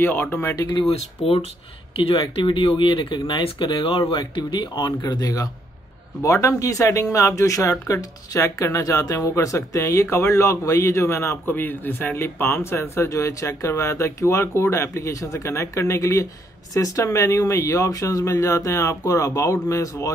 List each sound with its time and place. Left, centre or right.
0.0 s speech: left
2.1 s speech: left
4.1 s speech: left
5.0 s speech: left
11.5 s speech: left